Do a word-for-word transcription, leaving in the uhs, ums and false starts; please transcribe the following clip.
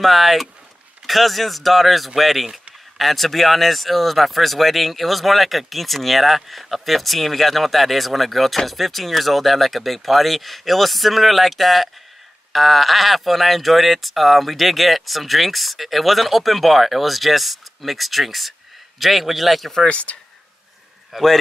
My cousin's daughter's wedding. And to be honest, it was my first wedding. It was more like a quinceañera, a fifteen. You guys know what that is. When a girl turns fifteen years old, they have like a big party. It was similar like that. Uh, I had fun. I enjoyed it. Um, we did get some drinks. It wasn't open bar. It was just mixed drinks. Jay, would you like your first wedding?